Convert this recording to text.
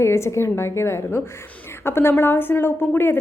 വെച്ചൊക്കെ ഉണ്ടാക്കിയതായിരുന്നു. അപ്പം നമ്മൾ ആവശ്യത്തിനുള്ള ഉപ്പും കൂടി അതിൽ.